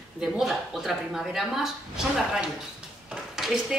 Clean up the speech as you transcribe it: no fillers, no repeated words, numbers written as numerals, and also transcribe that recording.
De moda, otra primavera más, son las rayas. Este